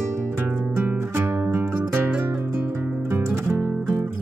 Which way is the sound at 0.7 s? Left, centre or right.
Right.